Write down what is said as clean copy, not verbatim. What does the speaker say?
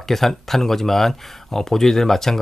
맞게 타는 거지만 보조제들 마찬가지.